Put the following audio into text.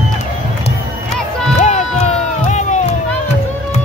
¡Eso! ¡Vamos! ¡Vamos, Uru!